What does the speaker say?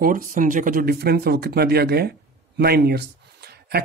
और संजय का जो डिफरेंस है वो कितना दिया गया है, 9 ईयर्स।